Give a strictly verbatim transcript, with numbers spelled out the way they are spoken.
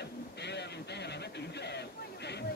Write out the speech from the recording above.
E all'interno della notizia.